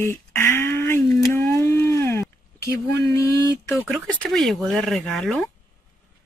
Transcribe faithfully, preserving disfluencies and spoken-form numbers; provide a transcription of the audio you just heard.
¡Ay, no! ¡Qué bonito! Creo que este me llegó de regalo.